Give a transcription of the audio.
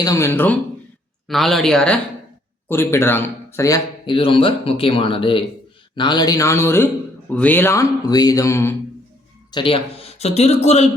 வேதம் என்றும் நாலடியாரை குறிப்பிடுறாங்க. சரியா? இது ரொம்ப முக்கியமானது. நாலடி 400 வேளாண் வேதம். சரியா? ஸோ திருக்குறள்.